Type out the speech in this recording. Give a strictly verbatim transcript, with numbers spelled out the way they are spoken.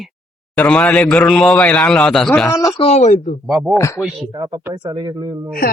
तर म्हणाले घरून मोबाईल आणला होतास का? आणलास का मोबाईल तू? बाबो, पैसे. आता पैसा लगेच नाही.